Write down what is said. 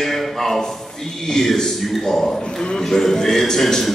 How fierce you are. You better pay attention.